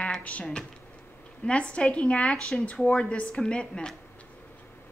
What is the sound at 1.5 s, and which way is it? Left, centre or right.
A woman's voice, centre.